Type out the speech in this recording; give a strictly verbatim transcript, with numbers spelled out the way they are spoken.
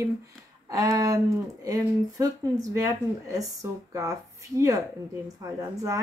Ähm, im vierten werden es sogar vier in dem Fall dann sein.